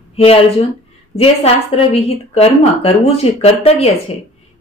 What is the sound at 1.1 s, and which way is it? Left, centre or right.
Speech, left.